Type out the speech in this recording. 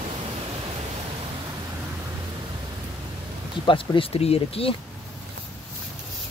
Aqui passa por esse trieiro aqui.